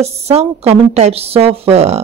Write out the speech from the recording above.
Some common types of